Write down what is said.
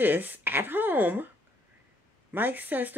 This at home. Mike says.